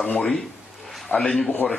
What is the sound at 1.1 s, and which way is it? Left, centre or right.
Speech, left.